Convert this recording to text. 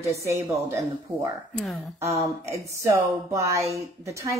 Disabled, and the poor. Oh. And so by the time